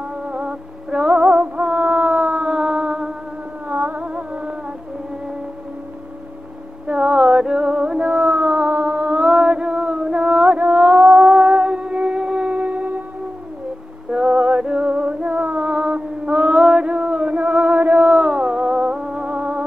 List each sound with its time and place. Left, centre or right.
0.3 s music: centre
3.6 s music: right
6.9 s music: right
10.1 s a sound: right
11.1 s music: right
14.1 s music: centre; by 15.6 s right
15.6 s a sound: right
17.4 s music: right